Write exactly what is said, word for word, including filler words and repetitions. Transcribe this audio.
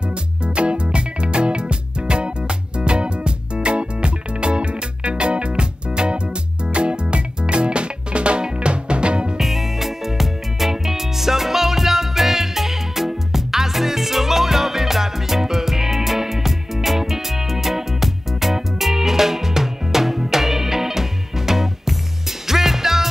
Some more loving, I say some more loving black people. Dread down.